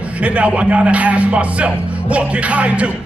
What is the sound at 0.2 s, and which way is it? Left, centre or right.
Music, right.